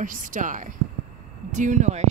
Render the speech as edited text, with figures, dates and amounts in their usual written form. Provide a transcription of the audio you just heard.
Star. Due north.